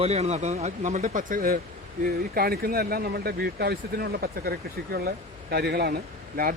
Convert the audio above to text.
പോലെയാണ് നടത്തുന്നത്. നമ്മളുടെ ഈ കാണിക്കുന്നതെല്ലാം നമ്മളുടെ വീട്ടാവശ്യത്തിനുള്ള പച്ചക്കറി കൃഷിക്കുള്ള കാര്യങ്ങളാണ്. ലാർജ്.